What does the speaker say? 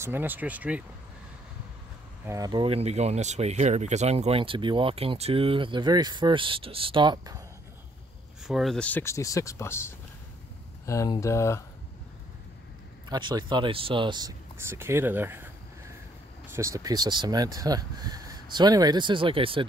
Westminister Street. But we're going to be going this way here because I'm going to be walking to the very first stop for the 66 bus. And actually thought I saw a cicada there. It's just a piece of cement. Huh. So anyway, this is, like I said,